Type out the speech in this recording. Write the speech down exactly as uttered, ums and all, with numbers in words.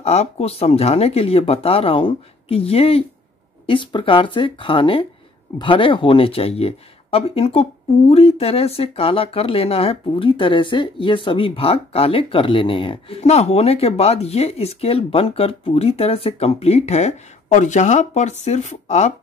आपको समझाने के लिए बता रहा हूँ कि ये इस प्रकार से खाने भरे होने चाहिए। अब इनको पूरी तरह से काला कर लेना है, पूरी तरह से ये सभी भाग काले कर लेने हैं। इतना होने के बाद ये स्केल बनकर पूरी तरह से कंप्लीट है और यहाँ पर सिर्फ आप।